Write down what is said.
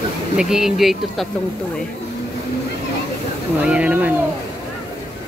Nag-i-enjoy ito tatlong to eh. Oh, yan na naman oh.